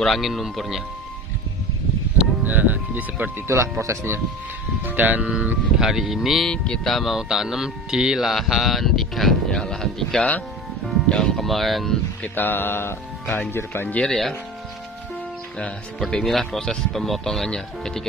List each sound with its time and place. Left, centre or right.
0.0 s speech: centre
2.4 s speech: right
3.4 s speech: right
4.8 s speech: right
5.8 s speech: centre
6.4 s speech: centre
6.9 s speech: centre
12.2 s speech: left
14.0 s speech: centre
16.1 s speech: centre